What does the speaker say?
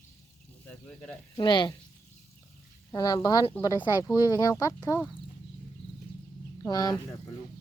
บ่ใส่ปุ๋ยก็ได้ แม่ อันนั้นบ่ทันบ่ได้ใส่ปุ๋ยก็ยังปัดโท งาม เด้อปะลุง